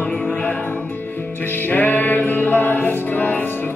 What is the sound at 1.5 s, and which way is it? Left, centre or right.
Music, left.